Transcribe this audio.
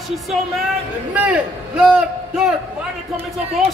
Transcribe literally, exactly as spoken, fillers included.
She's so mad. And men love darkness. Why they commit abortion?